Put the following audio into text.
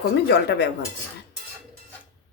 জলটা ব্যবহার করবেন।